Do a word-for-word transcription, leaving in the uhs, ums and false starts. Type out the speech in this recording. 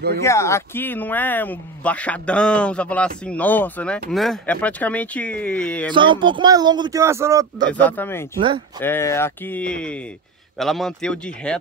Porque aqui não é um baixadão, só falar assim, nossa, né? Né? É praticamente... Só um pouco mais longo do que nossa... Exatamente. Né? É, aqui ela manteve de reto.